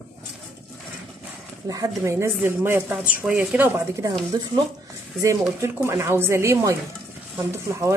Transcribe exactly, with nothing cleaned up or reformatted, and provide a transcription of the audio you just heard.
لحد ما ينزل المية بتاعته شوية كده. وبعد كده هنضيف له زي ما قلت لكم أنا عاوزاه ليه مية، هنضيف له حوالي.